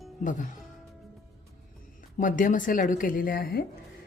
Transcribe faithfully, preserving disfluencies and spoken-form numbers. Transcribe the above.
बघा, मध्यम असे लाडू केलेले आहेत.